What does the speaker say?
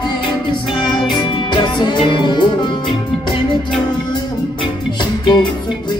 And this house just so anytime she goes away.